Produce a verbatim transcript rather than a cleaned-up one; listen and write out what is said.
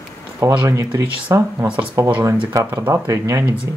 В положении три часа у нас расположен индикатор даты и дня недели.